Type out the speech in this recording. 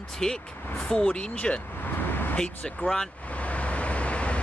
Tech Ford engine. Heaps of grunt.